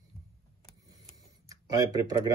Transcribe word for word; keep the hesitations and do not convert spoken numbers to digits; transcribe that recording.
I pre-programmed.